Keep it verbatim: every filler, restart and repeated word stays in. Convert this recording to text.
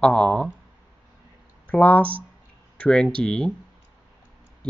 R plus twenty.